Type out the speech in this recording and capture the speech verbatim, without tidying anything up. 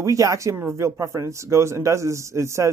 The weak axiom of revealed preference goes and does is it says